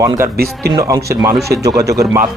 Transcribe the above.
বনগাঁর বিস্তীর্ণ অংশের মানুষের যোগাযোগের মাধ্যম।